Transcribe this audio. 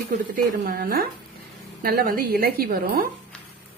கொடுத்துட்டே இருந்தோம்னா நல்லா வந்து இலகி வரும்.